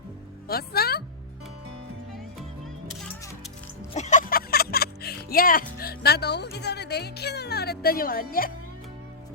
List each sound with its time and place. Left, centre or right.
0.4 s music: left
3.9 s music: left